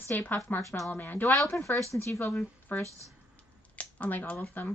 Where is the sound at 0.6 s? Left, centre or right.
Left.